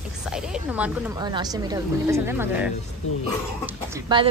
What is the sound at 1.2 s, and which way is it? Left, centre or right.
Speech, centre.